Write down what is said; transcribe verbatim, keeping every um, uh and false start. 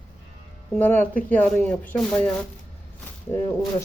Bunları artık yarın yapacağım. Bayağı e, uğraş.